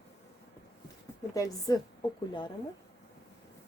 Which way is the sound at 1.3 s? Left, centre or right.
Centre.